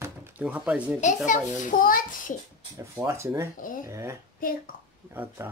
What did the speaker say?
Tem um rapazinho aqui Esse é trabalhando aqui. forte. É forte, né? É. É. Pico. Ah, tá.